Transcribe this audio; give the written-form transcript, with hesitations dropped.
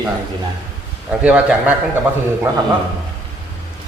จังซี่นะ บางเทื่อว่าอาจารย์มักมันก็บ่ถืกเนาะครับเนาะ